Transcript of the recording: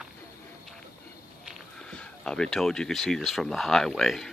I've been told you can see this from the highway.